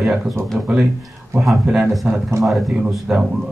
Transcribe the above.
Ayaa kasoo qayb galay. Waxaan filaynaa sanadka maaragtay inuu sidaa.